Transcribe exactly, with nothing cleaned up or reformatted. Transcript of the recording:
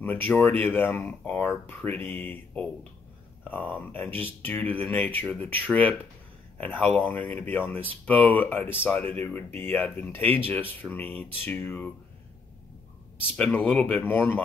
Majority of them are pretty old. Um, and just due to the nature of the trip and how long I'm gonna be on this boat, I decided it would be advantageous for me to spend a little bit more money.